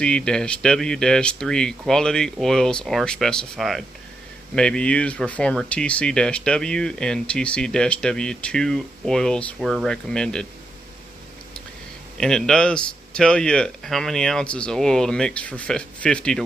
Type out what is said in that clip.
TC-W-3 quality oils are specified. May be used where former TC-W and TCW2 oils were recommended. And it does tell you how many ounces of oil to mix for 50 to